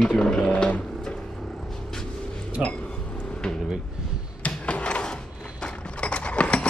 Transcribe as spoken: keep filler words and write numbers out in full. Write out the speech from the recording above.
Um, oh, put it away.